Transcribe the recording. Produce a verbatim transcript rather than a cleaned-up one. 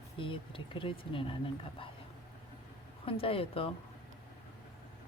이 애들이 그러지는 않은가 봐요. 혼자여도.